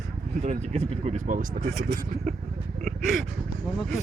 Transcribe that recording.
Дрон тільки не підкурюсь, мало так сидиш. Ну,